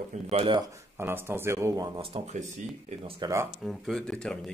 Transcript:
Une valeur à l'instant 0 ou à un instant précis, et dans ce cas-là, on peut déterminer.